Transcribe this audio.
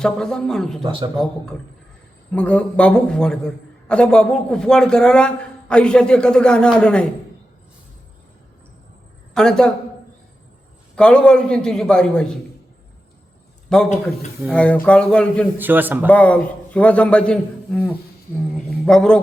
प्रधान माणूस होता भाऊ पक्कड. मग बाबू कुपवाडकर. आता बाबू कुपवाडकराला आयुष्यात एखादं गाणं आलं नाही आणि आता काळूबाळूची तुझी बारी व्हायची भाऊ पकडची, काळूबाळूची. शिवसंभा. शिवासंभाची, बाबुराव.